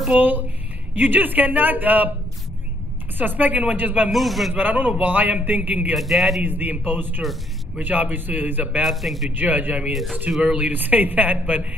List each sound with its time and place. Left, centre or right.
0.2 s a man's voice: right
3.2 s a man's voice: right
4.1 s a man's voice: centre
4.6 s a man's voice: right
5.9 s a man's voice: centre
6.4 s a man's voice: right
8.8 s a man's voice: centre
9.3 s a man's voice: right
10.3 s speech: right
10.7 s a man's voice: right